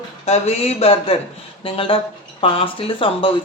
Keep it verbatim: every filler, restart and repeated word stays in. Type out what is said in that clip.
Heavy burden നിങ്ങളുടെ പാസ്റ്റിൽ സംഭവിച്ച.